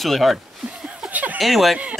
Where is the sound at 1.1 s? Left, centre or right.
Right.